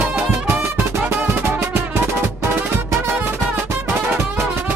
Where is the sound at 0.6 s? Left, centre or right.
Right.